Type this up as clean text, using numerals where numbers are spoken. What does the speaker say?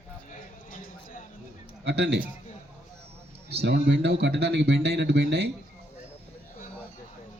కట్టండి. శ్రవణ్ బెండ్ అవు, కట్టడానికి బెండ్ అయినట్టు బెండ్ అయ్యి.